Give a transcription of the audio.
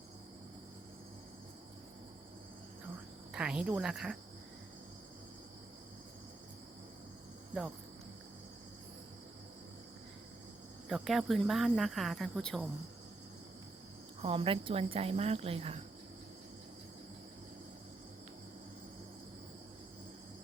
ถ่ายให้ดูนะคะ ดอกแก้วพื้นบ้านนะคะท่านผู้ชม หอมรันจวนใจมากเลยค่ะ